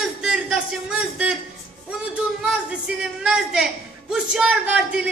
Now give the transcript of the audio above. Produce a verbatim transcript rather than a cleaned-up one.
Daşımızdır, unutulmazdı, silinmezdi. Bu şiar var dilimizde.